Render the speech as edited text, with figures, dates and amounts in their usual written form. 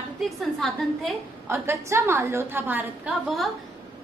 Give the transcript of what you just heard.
प्राकृतिक संसाधन थे और कच्चा माल जो था भारत का वह।